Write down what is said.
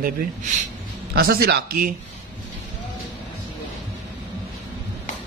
Asa si Lucky?